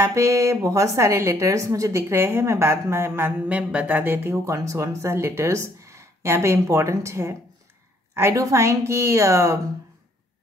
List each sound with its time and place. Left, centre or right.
0.0 s a woman's voice: right
3.4 s speech: right
4.6 s speech: right
5.1 s a woman's voice: right